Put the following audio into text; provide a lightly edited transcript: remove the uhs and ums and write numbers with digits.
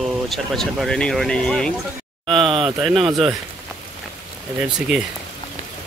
ཆར་པ་ཆར་པ། Raining, raining. ད་ཡིན་ན་ང་ཚོ་རེབ་སི་གི།